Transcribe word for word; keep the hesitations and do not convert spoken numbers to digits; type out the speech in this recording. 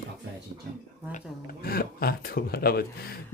박사야 진짜. 맞아. 아, 또 할아버지.